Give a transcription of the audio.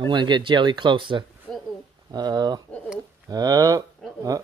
I'm going to get Jelly closer. Uh-oh. Uh-oh. Uh-oh. Uh-oh.